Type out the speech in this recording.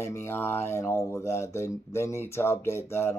and all of that. They need to update that.